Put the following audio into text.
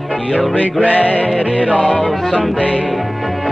You'll regret it all someday.